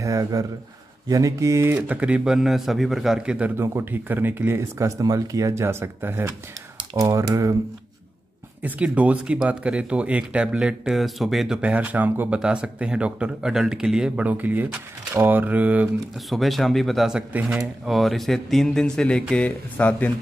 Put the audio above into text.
है अगर, यानी कि तकरीबन सभी प्रकार के दर्दों को ठीक करने के लिए इसका इस्तेमाल किया जा सकता है। और इसकी डोज़ की बात करें तो एक टैबलेट सुबह, दोपहर, शाम को बता सकते हैं डॉक्टर, अडल्ट के लिए, बड़ों के लिए, और सुबह शाम भी बता सकते हैं। और इसे 3 दिन से लेके 7 दिन।